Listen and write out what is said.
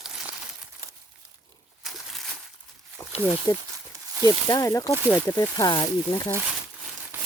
เผื่อจะ เก็บได้แล้วก็เผื่อจะไปผ่าอีกนะคะ